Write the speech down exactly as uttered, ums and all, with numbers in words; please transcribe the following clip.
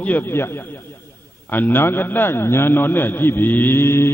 ကျက်ပြအနာဂတဉာဏ်တော်နဲ့ကြည့်ပြီ။